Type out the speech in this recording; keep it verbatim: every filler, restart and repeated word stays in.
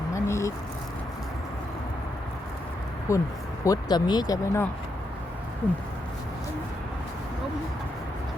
มานี่อีก พุ่นพุดก็มีจ้ะพี่น้อง พุ่น ลม